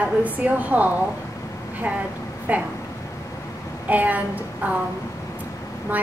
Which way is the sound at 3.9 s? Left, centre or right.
Centre.